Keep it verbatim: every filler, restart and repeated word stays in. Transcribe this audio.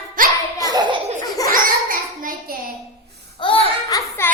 সালাম দাস নাই কে? ও আচ্ছা।